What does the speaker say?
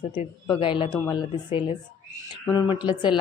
तर ते बघायला तुम्हाला दिसेलच. म्हणून म्हटलं चला.